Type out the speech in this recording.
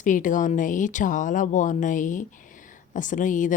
స్వీట్గా ఉన్నాయి, చాలా బాగున్నాయి అసలు. ఈ.